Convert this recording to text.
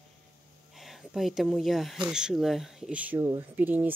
Поэтому я решила еще перенести.